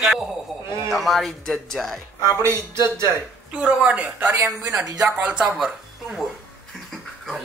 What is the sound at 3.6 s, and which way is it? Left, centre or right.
Speech, centre.